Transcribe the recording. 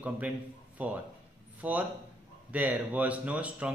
Complain for there was no strong.